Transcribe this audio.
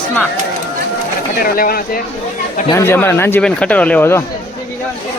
ખટેરો લેવાનો છે. નાનજી, અમારા નાનજીભાઈ ખટેરો લેવો હતો.